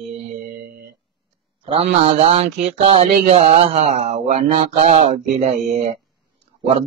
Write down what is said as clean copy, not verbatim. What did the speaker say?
Ramadaankii qaaliga ahaa wana qaabilaye.